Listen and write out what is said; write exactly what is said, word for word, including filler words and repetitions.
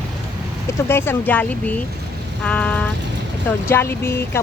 Ito guys ang Jollibee. Ah, ito Jollibee.